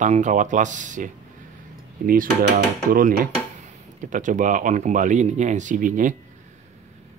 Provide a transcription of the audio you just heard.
Tang kawat las ya. Ini sudah turun ya. Kita coba on kembali ininya NCB-nya.